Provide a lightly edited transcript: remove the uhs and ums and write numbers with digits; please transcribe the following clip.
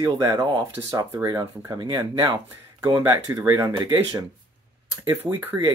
Seal that off to stop the radon from coming in. Now, going back to the radon mitigation, if we create